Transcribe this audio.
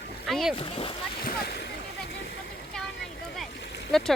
A jak będzie moczyć, to nie będę już potem chciała na niego wejść. Dlaczego?